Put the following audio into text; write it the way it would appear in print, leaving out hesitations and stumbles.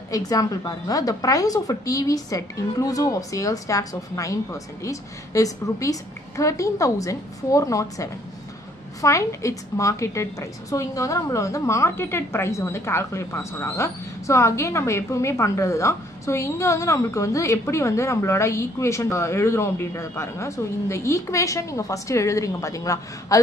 Example பாருங்கள். The price of a TV set inclusive of sales tax of 9% is rupees 13,407. Find its marketed price. So இங்கே வந்து நம்மளை வந்து marketed ப்ரைஸை வந்து கால்குலேட் பண்ண சொல்கிறாங்க. ஸோ அகெயின் நம்ம எப்பவுமே பண்ணுறது தான். ஸோ இங்கே வந்து நம்மளுக்கு வந்து எப்படி வந்து நம்மளோட ஈக்குவேஷன் எழுதுகிறோம் அப்படின்றத பாருங்கள். ஸோ இந்த ஈக்குவேஷன் நீங்கள் ஃபஸ்ட்டு எழுதுறீங்க பார்த்தீங்களா, அது.